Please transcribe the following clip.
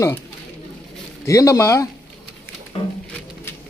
తీయండమ్మా.